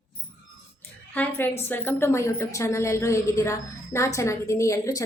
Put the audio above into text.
Hi friends, welcome to my YouTube channel. ಎಲ್ಲರೂ ಹೇಗಿದ್ದೀರಾ? ನಾ ಚೆನ್ನಾಗಿದ್ದೀನಿ, ಎಲ್ಲರೂ.